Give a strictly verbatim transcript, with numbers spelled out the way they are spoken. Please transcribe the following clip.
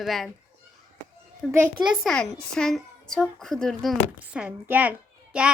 Ben. Bekle sen. Sen çok kudurdun sen. Gel. Gel.